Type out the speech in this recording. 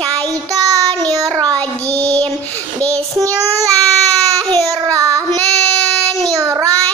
Minasyaitonirrajim. Bismillahirrahmanirrahim.